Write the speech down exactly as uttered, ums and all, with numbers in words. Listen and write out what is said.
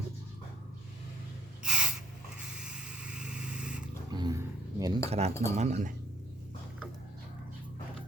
อืมเหม็นขนาดน้ำมันอันนี้